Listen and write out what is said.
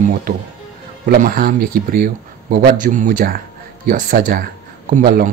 Moto. U la maham ïa ki briew ba wat ju muja ïoh saja kumba long.